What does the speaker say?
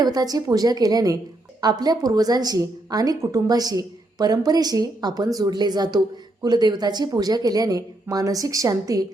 देवताची पूजा केल्याने आपल्या पूर्वजांशी आणि कुटुंबाशी, परंपरेशी आपण जोडले जातो. कुलदेवताची पूजा केल्याने मानसिक शांती.